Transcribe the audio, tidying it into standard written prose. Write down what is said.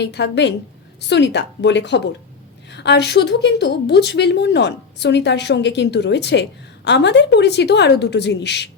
থাকবেন সুনিতা বলে খবর। আর শুধু কিন্তু বুচ উইলমোর নন, সুনিতার সঙ্গে কিন্তু রয়েছে আমাদের পরিচিত আরও দুটো জিনিস।